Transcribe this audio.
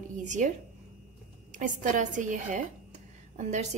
Easier. इस तरह से ये है, अंदर से।